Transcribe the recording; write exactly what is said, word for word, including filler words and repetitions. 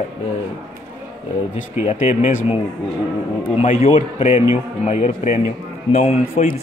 Visto que até mesmo o, o, o maior prêmio, o maior prêmio não foi.